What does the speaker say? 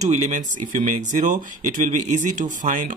Two elements if you make 0, it will be easy to find.